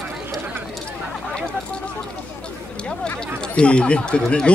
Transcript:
ね、ちょっとね。